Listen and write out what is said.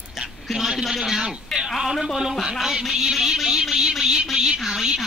ขึ้นน้อยขึ้นน้อยยาว เอาน้ำเบอร์ลงหลังเรา ไม่อีไม่อีไม่อีไม่อีไม่อีไม่อีผ่าไม่อีผ่า